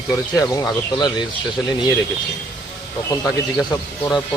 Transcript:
করেছে এবং আগরতলা রেল স্টেশনে নিয়ে রেখেছে। তখন তাকে জিজ্ঞাসা করার পর।